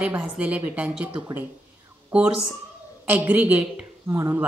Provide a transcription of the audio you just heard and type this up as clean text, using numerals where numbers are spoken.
भाजलेल्या विटांचे तुकडे कोर्स ॲग्रीगेट म्हणून.